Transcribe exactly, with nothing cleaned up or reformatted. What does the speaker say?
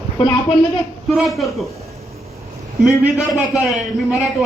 पण आपण लगेच सुरुवात करतो, मी विदर्भाचा आहे, मी मराठवाडा.